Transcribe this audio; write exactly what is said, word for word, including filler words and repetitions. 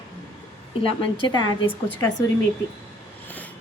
ఇలా మంచిగా తయారు చేసుకోవచ్చు కసూరి మేతి.